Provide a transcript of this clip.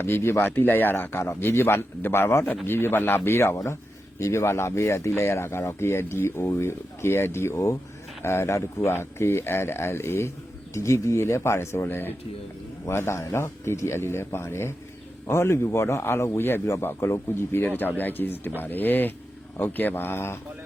မြေပြင်မှာတိလိုက်ရတာကတော့မြေပြင်မှာဒီမှာပေါ့မြေပြင်မှာလာပေးတာပေါ့နော်မြေပြင်မှာလာပေးရတိလိုက်ရတာကတော့ KNDO KNDO အဲနောက်တစ်ခုက KNLA DKBA လည်းပါတယ်ဆိုတော့လဲဝမ်းသာတယ်နော် KTLA လည်းပါတယ်။အော်အဲ့လိုမျိုးပေါ့နော်အားလုံးဝင်ရက်ပြီးတော့အကလုံးကူညီပေးတဲ့ကြောင့်အများကြီးကျေးဇူးတင်ပါတယ်။ဟုတ်ကဲ့ပါ။